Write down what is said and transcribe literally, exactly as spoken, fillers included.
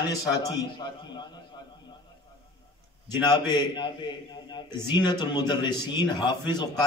साथी जनाब ज़ीनतुल मुदर्रिसीन हाफिज़।